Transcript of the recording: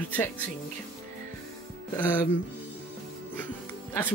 Protecting